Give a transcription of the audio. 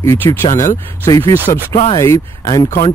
YouTube channel. So if you subscribe and